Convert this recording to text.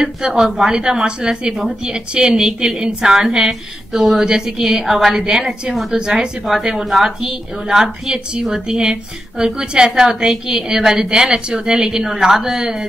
और वालिदा माशाल्लाह से बहुत ही अच्छे नेक दिल इंसान हैं। तो जैसे कि वालिदैन अच्छे हों तो जाहिर सी बात है औलाद भी अच्छी होती है। और कुछ ऐसा होता है कि वालिदैन अच्छे होते हैं लेकिन औलाद।